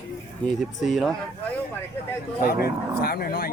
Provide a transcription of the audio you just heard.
24เนาะ ใช่ผม สาวน้อย